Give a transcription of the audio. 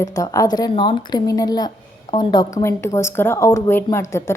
ಇರ್ತಾವೆ. ಆದರೆ ನಾನ್ ಕ್ರಿಮಿನಲ್ ಒಂದು ಡಾಕ್ಯುಮೆಂಟ್ಗೋಸ್ಕರ ಅವ್ರು ವೇಟ್ ಮಾಡ್ತಿರ್ತಾರೆ.